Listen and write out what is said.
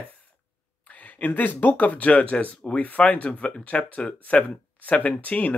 In this book of Judges, we find in chapter 17,